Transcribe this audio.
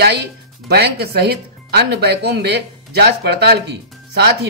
Bank सहित अन्य बैंकों में जांच पड़ताल की। साथ ही।